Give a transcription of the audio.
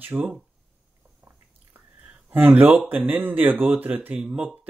છું. હું લોક નિંદ્ય ગોત્રથી મુક્ત.